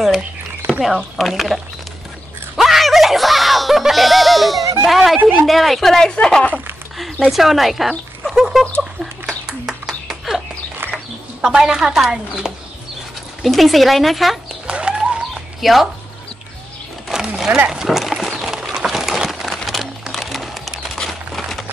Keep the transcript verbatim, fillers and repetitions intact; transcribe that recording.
เลย ไม่เอา เอานี้ก็ได้ ว้ายแมลงสาบ ได้อะไรพี่วินได้อะไร แมลงสาบ ในโชว์หน่อยค่ะ ต่อไปนะคะตาจริง จริงๆสีอะไรนะคะ เขียว อืมนั่นแหละ